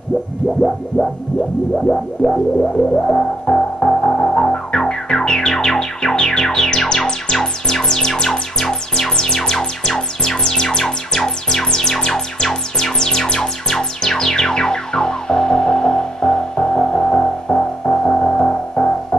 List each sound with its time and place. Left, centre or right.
0.6 s music: centre
2.3 s music: centre